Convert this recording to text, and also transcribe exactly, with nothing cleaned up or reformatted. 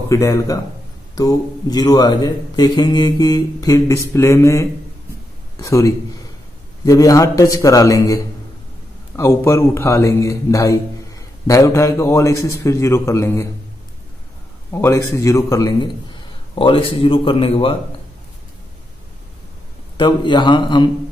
Dial का, तो zero आ जाए। देखेंगे कि फिर डिस्प्ले में, सॉरी, जब यहाँ टच करा लेंगे और ऊपर उठा लेंगे, ढाई ढाई उठा के ऑल एक्सिस फिर जीरो कर लेंगे, all axis zero कर लेंगे। All axis zero करने के बाद तब यहाँ हम।